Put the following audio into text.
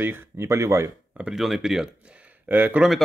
их не поливаю определенный период. Кроме того,